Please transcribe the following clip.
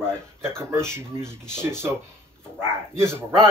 That commercial music and shit. So variety. Yes, a variety.